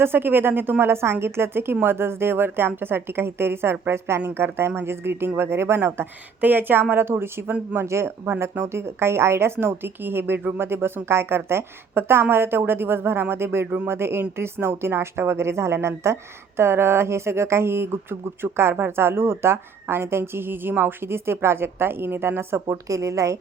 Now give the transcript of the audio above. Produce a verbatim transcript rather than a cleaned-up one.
जसं की वेदांतने तुम्हाला सांगितलंच आहे की मदर्स डेवर ते आमच्यासाठी काहीतरी सरप्राईज प्लॅनिंग करताय, म्हणजेच ग्रीटिंग वगैरे बनवताय. तर याची आम्हाला थोडीशी पण म्हणजे भनक नव्हती, काही आयडियाच नव्हती की हे बेडरूममध्ये बसून काय करताय. फक्त आम्हाला तेवढ्या दिवसभरामध्ये बेडरूममध्ये एंट्रीच नव्हती नाश्ता वगैरे झाल्यानंतर. तर हे सगळं काही गुपचूप गुपचूप कारभार चालू होता आणि त्यांची ही जी मावशी दिसते प्राजक्ता, हिने त्यांना सपोर्ट केलेला आहे.